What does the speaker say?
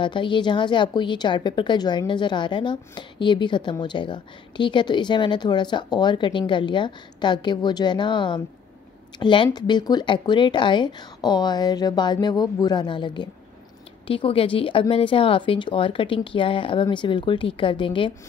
था। ये जहाँ से आपको ये चार्ट पेपर का जॉइंट नज़र आ रहा है ना, ये भी ख़त्म हो जाएगा, ठीक है। तो इसे मैंने थोड़ा सा और कटिंग कर लिया ताकि वो जो है ना लेंथ बिल्कुल एक्यूरेट आए और बाद में वो बुरा ना लगे। ठीक हो गया जी। अब मैंने इसे हाफ इंच और कटिंग किया है। अब हम इसे बिल्कुल ठीक कर देंगे।